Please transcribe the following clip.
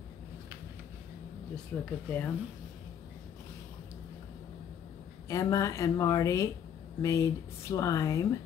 Just look at them. Emma and Marty made slime.